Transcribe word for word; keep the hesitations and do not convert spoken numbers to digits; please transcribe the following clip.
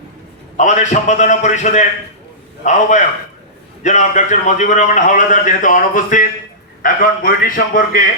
আমাদের সম্পাদনা পরিষদের আহ্বায়ক জনাব ডক্টর মজিবুর রহমান হাওলাদার যেহেতু অনুপস্থিত, এখন বইটি সম্পর্কে।